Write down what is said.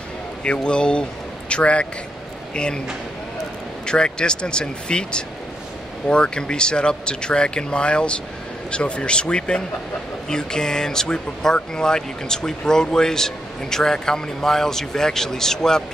It will track distance in feet, or it can be set up to track in miles. So if you're sweeping, you can sweep a parking lot, you can sweep roadways and track how many miles you've actually swept.